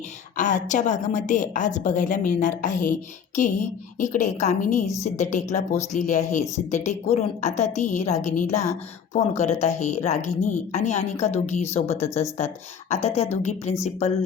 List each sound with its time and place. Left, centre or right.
0.3 s a woman's voice: left